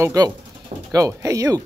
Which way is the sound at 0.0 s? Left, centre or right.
Right.